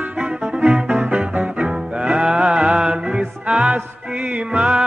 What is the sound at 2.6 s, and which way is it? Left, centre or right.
Music, centre.